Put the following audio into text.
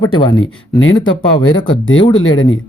వాణ్ణి, నేను తప్ప వేరొక దేవుడు లేడని.